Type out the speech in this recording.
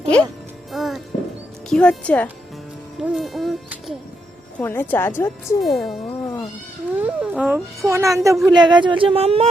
কি কি হচ্ছে? ফোনে চার্জ হচ্ছে। ও ফোন আনতে ভুলে গেছে, বলছে মাম্মা।